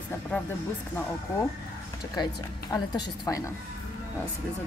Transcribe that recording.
Jest naprawdę błysk na oku. Czekajcie, ale też jest fajna. Zaraz sobie.